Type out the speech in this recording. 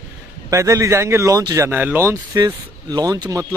पैदल ही जाएंगे, लॉन्च जाना है। लॉन्च से लॉन्च मतलब।